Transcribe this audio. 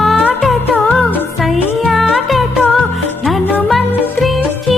ఆటతో సయ్యాటతో నన్ను మంత్రించి.